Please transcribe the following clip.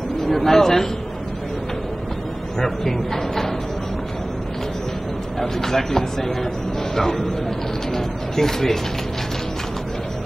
You have 9-10? I have king. I have exactly the same hand. No. King 3.